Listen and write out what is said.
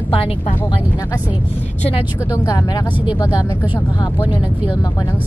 Panic pa ako kanina kasi chinarge ko tong camera kasi diba gamit ko siya kahapon yung nag-film ako ng